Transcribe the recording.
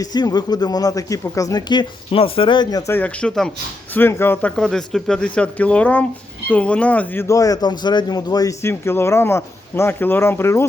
Виходимо на такі показники. У нас середня, це якщо там свинка отака десь 150 кг, то вона з'їдає там в середньому 2,7 кг на кілограм приросту.